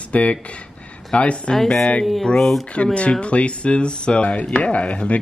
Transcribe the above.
Stick. Icing bag broke in two places. So yeah, and it